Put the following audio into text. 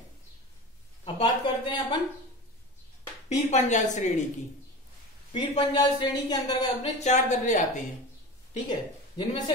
अब बात करते हैं अपन पीर पंजाल श्रेणी की। पीर पंजाल श्रेणी के अंतर्गत अपने 4 दर्रे आते हैं, ठीक है, जिनमें से